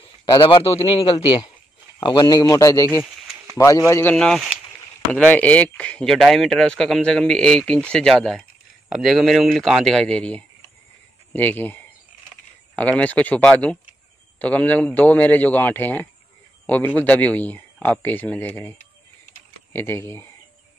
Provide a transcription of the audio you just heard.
पैदावार तो उतनी निकलती है। अब गन्ने की मोटाई देखिए, बाजू बाजू गन्ना मतलब एक जो डायमीटर है उसका कम से कम भी 1 इंच से ज़्यादा है। अब देखो मेरी उंगली कहाँ दिखाई दे रही है, देखिए अगर मैं इसको छुपा दूँ तो कम से कम दो मेरे जो गांठें हैं वो बिल्कुल दबी हुई हैं आपके इसमें देख रहे हैं, ये देखिए।